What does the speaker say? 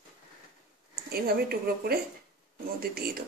এইভাবে টুকরো করে এর মধ্যে দিয়ে দেবো।